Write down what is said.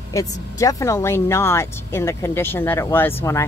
It's definitely not in the condition that it was when I